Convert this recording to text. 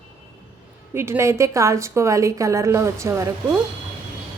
వీటిని అయితే కాల్చుకోవాలి కలర్లో వచ్చే వరకు.